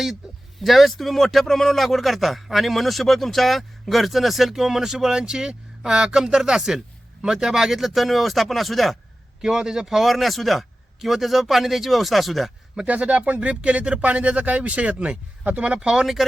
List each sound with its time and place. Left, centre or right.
0.6 s a man's voice: centre
9.4 s a man's voice: centre
12.8 s speech: right